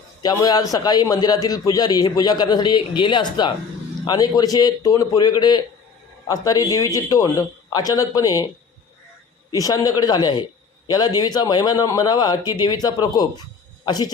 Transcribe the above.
त्यामुळे आज सकाळी मंदिरातील पुजारी हे पूजा करण्यासाठी गेले असता अनेक वर्षे तोंड पूर्वेकडे असणारी देवीचे तोंड अचानकपणे ईशान्येकडे झाले आहे. याला देवीचा महिमा म्हणावा की देवीचा प्रकोप अशी.